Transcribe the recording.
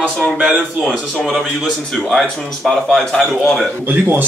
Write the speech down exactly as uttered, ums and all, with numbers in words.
My song Bad Influence. It's on whatever you listen to. iTunes, Spotify, Tidal, all that. Are you going?